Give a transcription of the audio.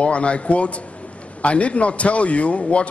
And I quote, "I need not tell you what